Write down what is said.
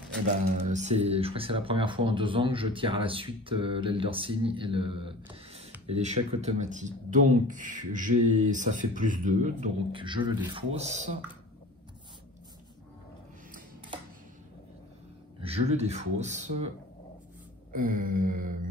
Eh ben, je crois que c'est la première fois en 2 ans que je tire à la suite l'Elder Sign et l'échec automatique. Donc, ça fait plus 2, donc je le défausse. Je le défausse.